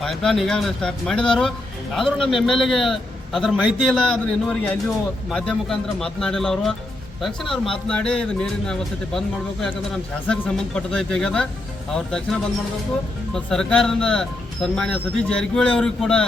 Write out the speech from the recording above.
Pipeline ಈಗಾಗಲೇ start ಮಾಡಿದಾರು. ಆದರೂ ನಮ್ಮ MLAಗೆ ಅದ್ರ ಮಾಹಿತಿ ಇಲ್ಲ. ಅದನ್ನ ಇನ್ನೂವರೆಗೆ ಅಲ್ಲಿಯೂ ಮಾಧ್ಯಮ ಮುಖಾಂತರ ಮಾತನಾಡಿಲ್ಲ ಅವರು. ತಕ್ಷಣ ಅವ್ರು ಮಾತನಾಡಿ ಇದು ನೀರಿನ ವಸತಿ ಬಂದ್ ಮಾಡಬೇಕು. ಯಾಕಂದ್ರೆ ನಮ್ಮ ಶಾಸಕ ಸಂಬಂಧಪಟ್ಟದೈತೆ ಈಗ ಅವ್ರು ತಕ್ಷಣ ಬಂದ್ ಮಾಡಬೇಕು. ಮತ್ತು ಸರ್ಕಾರದಿಂದ ಸನ್ಮಾನ್ಯ ಸತೀಶ್ ಜಾರಕಿಹೊಳಿ ಅವ್ರಿಗೆ ಕೂಡ.